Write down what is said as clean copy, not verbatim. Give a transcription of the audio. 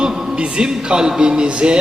Bizim kalbimize.